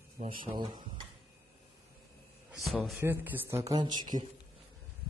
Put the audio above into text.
Машалла. Салфетки, стаканчики.